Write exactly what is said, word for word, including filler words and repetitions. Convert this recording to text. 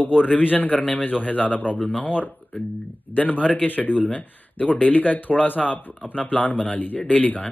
को रिवीजन करने में जो है ज़्यादा प्रॉब्लम ना हो। और दिन भर के शेड्यूल में देखो, डेली का एक थोड़ा सा आप अपना प्लान बना लीजिए डेली का, है।